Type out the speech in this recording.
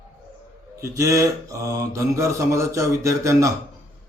की जे धनगर समाजाच्या विद्यार्थ्यांना.